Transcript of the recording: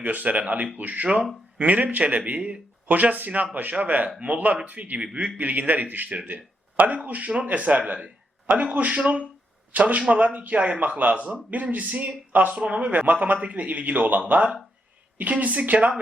Gösteren Ali Kuşçu, Mirim Çelebi, Hoca Sinan Paşa ve Molla Lütfi gibi büyük bilginler yetiştirdi. Ali Kuşçu'nun eserleri. Ali Kuşçu'nun çalışmalarını ikiye ayırmak lazım. Birincisi astronomi ve matematikle ilgili olanlar. İkincisi kelam.